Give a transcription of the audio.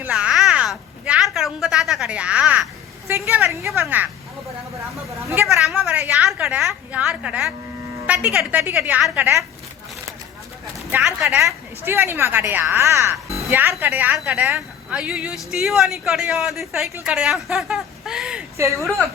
யார் கடை? உங்க தாத்தா கடையா? சரி, இங்கே பாரு, இங்கே பாருங்க, இங்கே பாரு, அம்மா பாரு. யார் கடை? யார் கடை? தட்டி கட்டு, தட்டி கட்டு. யார் கடை? யார் கடை? ஸ்ரீவாணிமா கடையா? யார் கடை? யார் கடை? ஐயோ, ஸ்ரீவாணி கடையா? அது சைக்கிள் கடையா? சரி விடுங்க.